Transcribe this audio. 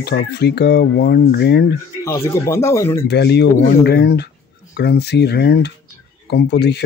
Africa 1 rand. हाथी को बांधा हुआ इन्होंने। Value 1 rand, currency rand, composition.